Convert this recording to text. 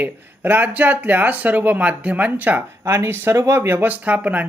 राज्यातल्या सर्व माध्यमांच्या आणि सर्व व्यवस्थापनांच्या.